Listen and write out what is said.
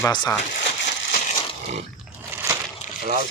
বাসা।